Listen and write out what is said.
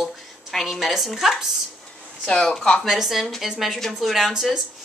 Tiny medicine cups. So cough medicine is measured in fluid ounces.